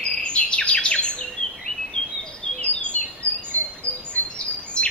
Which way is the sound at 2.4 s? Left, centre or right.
Left.